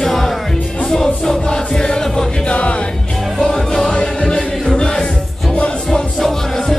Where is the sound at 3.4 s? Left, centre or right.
Centre.